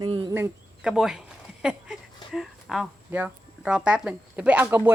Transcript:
หนึ่งกระบวย เอาเดี๋ยวรอแป๊บหนึ่งเดี๋ยวไปเอากระบวย